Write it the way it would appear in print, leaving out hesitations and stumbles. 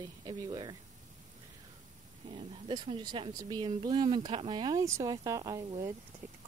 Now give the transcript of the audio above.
Everywhere. And this one just happens to be in bloom and caught my eye, so I thought I would take a